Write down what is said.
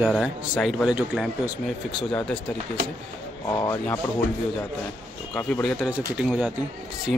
जा रहा है। साइड वाले जो क्लैंप है उसमें फिक्स हो जाता है इस तरीके से, और यहाँ पर होल्ड भी हो जाता है। तो काफ़ी बढ़िया तरह से फिटिंग हो जाती है।